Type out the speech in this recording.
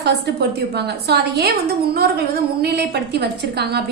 First பொருத்தி வைப்பாங்க. So அதை ஏன் வந்து முன்னோர்கள் வந்து முன்னிலைப்படுத்தி வச்சிருக்காங்க?